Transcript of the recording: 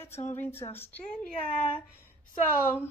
To moving to Australia. So.